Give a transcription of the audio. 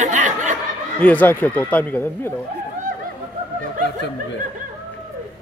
Mi zai khel tawh time hi kan en miah lo. Darkar chanve.